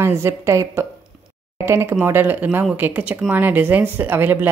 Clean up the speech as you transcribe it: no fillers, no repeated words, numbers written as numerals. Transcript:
Zip type, Titanic model, இது மாதிரி உங்களுக்கு எக்கச்சக்கமான டிசைன்ஸ் அவைலபிளாக.